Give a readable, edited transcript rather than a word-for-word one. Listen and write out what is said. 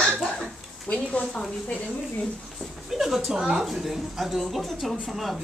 When you go town, you take them with you? We don't go town yet with them. I don't go to town from.